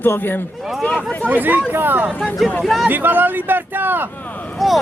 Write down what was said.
Powiem. Muzyka! Viva la libertà!